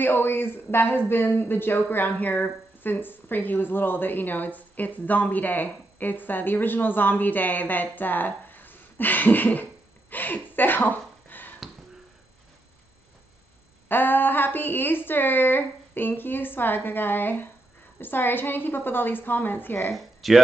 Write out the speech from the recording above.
That has been the joke around here since Frankie was little that, you know, it's zombie day. It's the original zombie day that, so, happy Easter. Thank you, Swagga Guy. Sorry, I'm trying to keep up with all these comments here.